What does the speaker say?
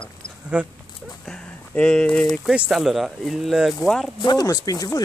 E questa, allora, il guardo. Ma tu mi spingi pure.